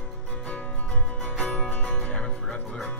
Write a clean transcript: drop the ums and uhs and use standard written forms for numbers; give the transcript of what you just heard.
Damn it, forgot the lyrics.